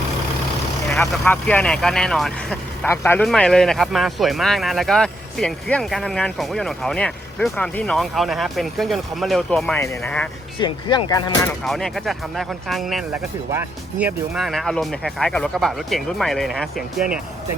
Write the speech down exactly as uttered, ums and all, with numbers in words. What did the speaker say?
นี่นะครับสภาพเครื่องเนี่ยก็แน่นอน ตามสไตล์รุ่นใหม่เลยนะครับมาสวยมากนะแล้วก็เสียงเครื่องการทำงานของเครื่องยนต์ของเขาเนี่ยด้วยความที่น้องเขานะฮะเป็นเครื่องยนต์ common rail ตัวใหม่เนี่ยนะฮะเสียงเครื่องการทำงานของเขาเนี่ยก็จะทำได้ค่อนข้างแน่น และก็ถือว่าเงียบดีมากนะอารมณ์เนี่ยคล้ายๆกับรถกระบะรถเก๋งรุ่นใหม่เลยนะฮะเสียงเครื่องเนี่ยจะ